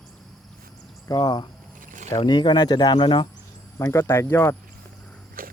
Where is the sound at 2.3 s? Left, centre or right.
Left.